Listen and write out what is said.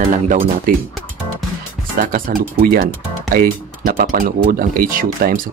Na lang daw natin. Sa kasalukuyan ay napapanood ang It's Showtime sa